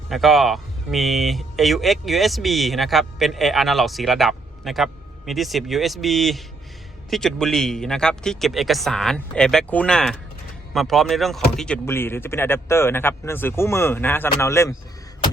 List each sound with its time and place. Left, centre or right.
0.1 s speech: centre